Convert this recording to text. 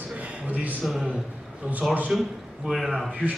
Of this consortium. We're a huge